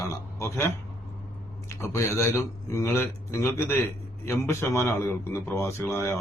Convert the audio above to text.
കാണാം. ഓക്കെ, അപ്പൊ ഏതായാലും നിങ്ങൾക്കിത് 80% ആളുകൾക്ക്, പ്രവാസികളായ.